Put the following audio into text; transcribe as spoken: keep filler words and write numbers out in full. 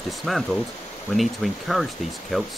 Dismantled, we need to encourage these Celts.